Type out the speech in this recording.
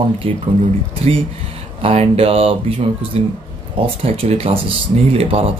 GATE 2023 and बीच में मैं कुछ दिन ऑफ था, एक्चुअली क्लासेस नहीं ले पा रहा।